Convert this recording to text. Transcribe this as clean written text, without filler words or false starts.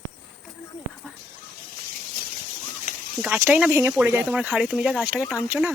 গাছটাই না ভেঙে পড়ে যায় তোমার ঘাড়ে, তুমি যা গাছটাকে টানছো না।